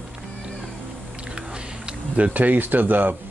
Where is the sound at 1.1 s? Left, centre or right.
Right.